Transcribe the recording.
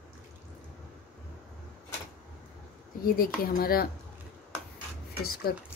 तो ये देखिए हमारा फिश का।